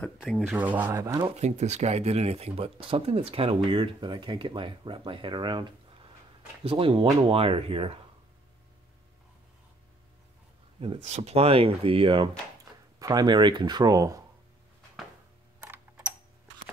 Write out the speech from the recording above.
That things are alive. I don't think this guy did anything, but something that's kind of weird that I can't wrap my head around. There's only one wire here, and it's supplying the primary control.